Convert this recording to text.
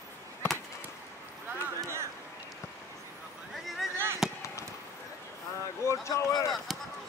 Good shower.